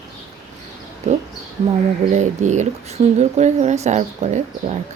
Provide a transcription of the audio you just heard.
তো মোমোগুলো দিয়ে গেলো, খুব সুন্দর করে ওরা সার্ভ করে। আর।